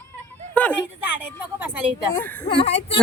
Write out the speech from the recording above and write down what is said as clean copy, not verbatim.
इथं झाड आहेत, नको बसायला इथं.